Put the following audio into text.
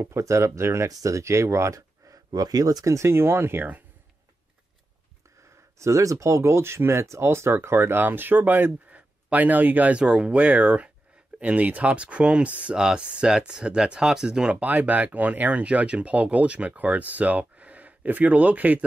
We'll put that up there next to the J-Rod rookie. Let's continue on here. So there's a Paul Goldschmidt All-Star card. I'm sure by now you guys are aware in the Topps Chrome set that Topps is doing a buyback on Aaron Judge and Paul Goldschmidt cards. So if you're to locate